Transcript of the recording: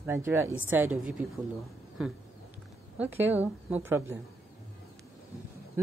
Nigeria is tired of you people. Oh. Okay, oh, no problem.